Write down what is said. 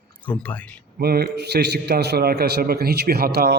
Compile. Bunu seçtikten sonra arkadaşlar, bakın hiçbir hata.